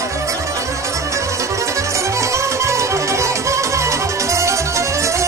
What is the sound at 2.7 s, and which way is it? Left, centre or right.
Music, right.